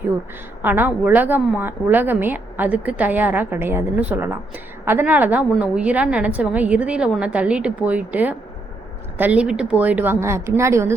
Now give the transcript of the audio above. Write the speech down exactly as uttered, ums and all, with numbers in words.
Cure. ஆனால் உலகமா உலகமே அதுக்கு தயாராக கிடையாதுன்னு சொல்லலாம். அதனால தான் உன்னை உயிராக நினச்சவங்க இறுதியில் உன்னை தள்ளிட்டு போயிட்டு தள்ளிவிட்டு போயிடுவாங்க. பின்னாடி வந்து.